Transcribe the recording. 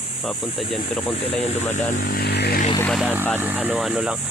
Papunta dyan. Pero konti lang yung dumadaan. Ayan, may dumadaan pa ano-ano lang.